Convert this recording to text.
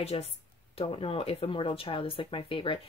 I just don't know if Immortal Child is like my favorite.